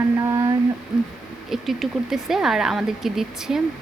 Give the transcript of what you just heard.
রান্না একটু একটু করতেছে আর আমাদেরকে দিচ্ছে।